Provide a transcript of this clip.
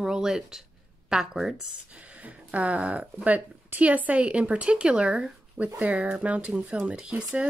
Roll it backwards. But TSA in particular, with their mounting film adhesive.